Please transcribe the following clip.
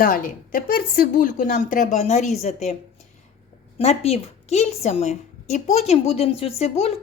Далі. Тепер цибульку нам треба нарізати напівкільцями, і потім будемо цю цибульку.